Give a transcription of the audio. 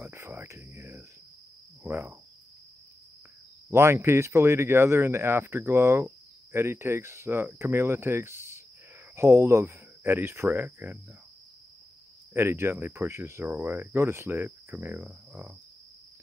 What fucking is? Well, lying peacefully together in the afterglow, Camila takes hold of Eddie's prick, and Eddie gently pushes her away. Go to sleep, Camila.